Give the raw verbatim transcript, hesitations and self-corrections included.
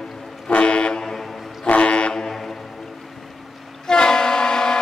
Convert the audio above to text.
(no speech)